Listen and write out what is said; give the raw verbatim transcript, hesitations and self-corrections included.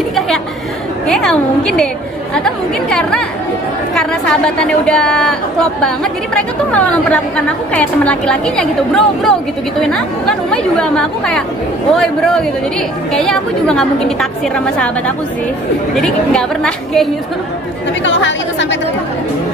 Jadi kayak kayaknya nggak mungkin deh. Atau mungkin karena karena sahabatannya udah klop banget, jadi mereka tuh malah memperlakukan aku kayak temen laki-lakinya gitu, bro bro gitu-gituin aku kan. Umay juga sama aku kayak, woi bro gitu. Jadi kayaknya aku juga nggak mungkin ditaksir sama sahabat aku sih. Jadi nggak pernah kayak gitu. Tapi kalau hal itu sampai terjadi.